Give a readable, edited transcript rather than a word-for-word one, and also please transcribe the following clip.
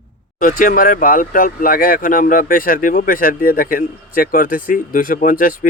তো চেম্বারের বাল্ব টাল্ব লাগায় এখন আমরা প্রেশার দিব। প্রেশার দিয়ে দেখেন চেক করতেছি 250।